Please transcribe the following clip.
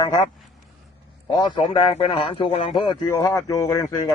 งครับ เพราะสมแดงเป็นอาหารชูกำลังเพื่อชีวภาพจูกรินทรีย์